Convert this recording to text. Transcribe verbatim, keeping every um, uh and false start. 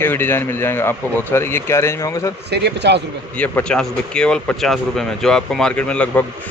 ये भी डिजाइन मिल जाएंगे आपको बहुत सारे। ये क्या रेंज में होंगे सर? सर ये पचास रुपये। ये पचास रुपये, केवल पचास रुपये में, जो आपको मार्केट में लगभग।